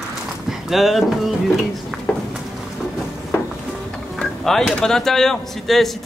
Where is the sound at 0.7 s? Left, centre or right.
Centre.